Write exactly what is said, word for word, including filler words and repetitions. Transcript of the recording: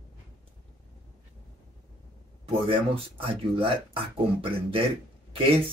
Podemos ayudar a comprender qué.